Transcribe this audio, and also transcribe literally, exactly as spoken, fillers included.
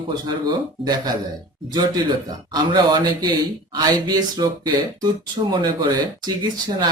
উপসর্গ দেখা যায়। জটিলতা। আমরা অনেকেই আইবিএস রোগকে তুচ্ছ মনে করে চিকিৎসা না।